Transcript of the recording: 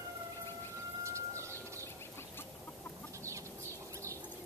(no speech)